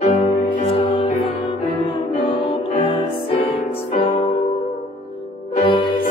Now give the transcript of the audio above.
Praise God from whom all blessings flow. Praise